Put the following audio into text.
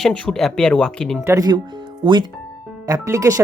Should appear walk in interview with application.